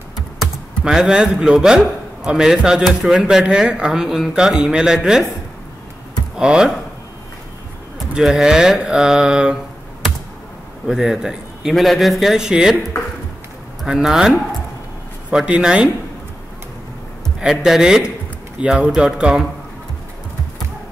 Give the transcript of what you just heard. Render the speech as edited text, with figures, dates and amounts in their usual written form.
Minus minus global, और मेरे साथ जो स्टूडेंट बैठे हैं हम उनका ईमेल एड्रेस और जो है वो दे देता है। ईमेल एड्रेस क्या है, sherhanan49@yahoo.com।